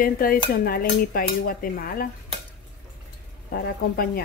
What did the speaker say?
Bien tradicional en mi país, Guatemala, para acompañar.